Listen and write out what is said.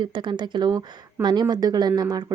ಇರ್ತಕ್ಕಂಥ ಕೆಲವು ಮನೆಮದ್ದುಗಳನ್ನು ಮಾಡ್ಕೊಳ್ಳಿ.